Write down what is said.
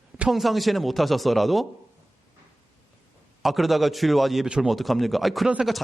평상시에는 못하셨더라도 그러다가 주일 와 예배 졸면 어떡합니까? 그런 생각.